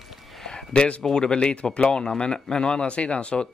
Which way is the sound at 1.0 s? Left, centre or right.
Centre.